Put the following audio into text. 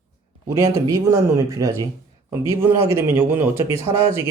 우리한테 미분한 놈이 필요하지. 그럼 미분을 하게 되면 요거는 어차피 사라지기.